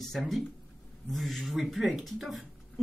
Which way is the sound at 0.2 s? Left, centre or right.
Centre.